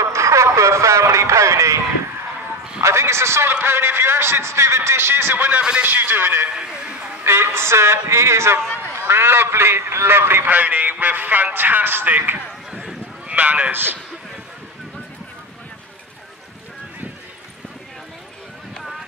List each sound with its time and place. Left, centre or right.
0.0 s speech: right
2.8 s speech: right
3.5 s a man's voice: right
5.6 s a man's voice: centre
5.9 s a man's voice: right
6.5 s a sound: centre
7.2 s a man's voice: right
10.5 s a man's voice: right
13.3 s a man's voice: right
18.8 s a sound: centre